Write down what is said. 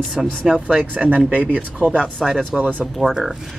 Some snowflakes, and then Baby It's Cold Outside, as well as a border.